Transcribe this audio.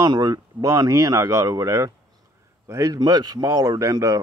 blonde hen I got over there. But he's much smaller than the